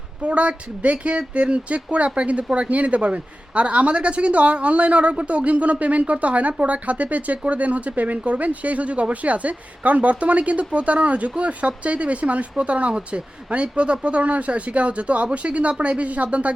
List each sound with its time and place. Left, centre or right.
0.2 s speech: right